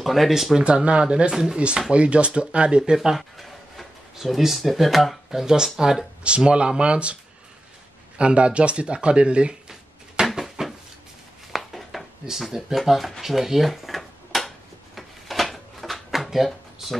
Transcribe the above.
Connect this printer. Now the next thing is for you just to add a paper. So this is the paper. You can just add small amount and adjust it accordingly. This is the paper tray here. Okay, so